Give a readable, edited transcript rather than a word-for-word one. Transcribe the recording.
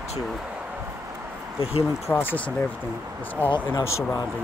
To the healing process and everything. It's all in our surroundings.